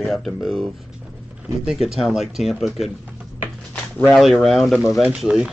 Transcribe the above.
Have to move. You think a town like Tampa could rally around them eventually?